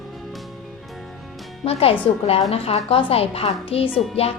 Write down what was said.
เมื่อไก่สุกแล้วนะคะ ก็ใส่ผักที่สุกยาก